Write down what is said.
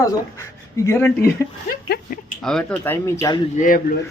છો એ ગેરંટી. હવે તો ટાઈમિંગ ચાલુ છે.